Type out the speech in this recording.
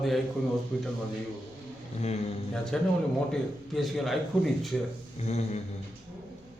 આંખોની હોસ્પિટલમાં જઈ. ત્યાં છે ને ઓલી મોટી સ્પેશિયલ આંખોની જ છે. હમ હમ હમ.